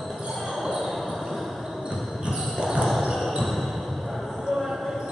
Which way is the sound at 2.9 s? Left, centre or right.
Centre.